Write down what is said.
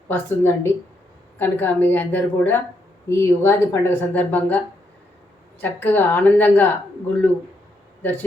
వస్తుందండి. కనుక మీ అందరూ కూడా ఈ ఉగాది పండుగ సందర్భంగా చక్కగా ఆనందంగా గుళ్ళు.